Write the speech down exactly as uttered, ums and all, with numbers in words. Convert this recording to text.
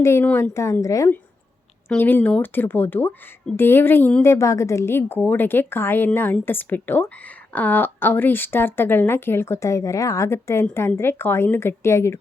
ಏನು ಅಂತ ಅಂದರೆ, ನೀವಿಲ್ಲಿ ನೋಡ್ತಿರ್ಬೋದು, ದೇವರ ಹಿಂದೆ ಭಾಗದಲ್ಲಿ ಗೋಡೆಗೆ ಕಾಯನ್ನು ಅಂಟಿಸ್ಬಿಟ್ಟು ಅವರು ಇಷ್ಟಾರ್ಥಗಳನ್ನ ಕೇಳ್ಕೊತಾ ಇದ್ದಾರೆ. ಆಗುತ್ತೆ ಅಂತ ಅಂದರೆ ಕಾಯಿನ್ ಗಟ್ಟಿಯಾಗಿ.